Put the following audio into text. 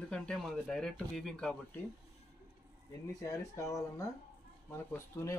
ఎందుకంటే మనది direct weaving కాబట్టి ఎన్ని శారీస్ కావాలన్నా మనకు వస్తూనే.